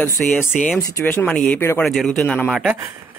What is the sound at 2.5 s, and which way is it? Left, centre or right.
Speech, centre.